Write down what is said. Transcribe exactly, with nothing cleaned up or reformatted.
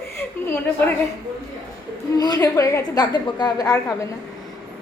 মনে পড়ে গেছে, মনে পড়ে গেছে দাঁতে পোকা হবে, আর খাবে না।